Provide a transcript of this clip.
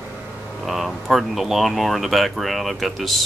Pardon the lawnmower in the background. I've got this